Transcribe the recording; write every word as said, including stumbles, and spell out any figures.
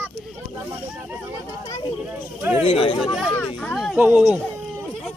Wow, wow, wow.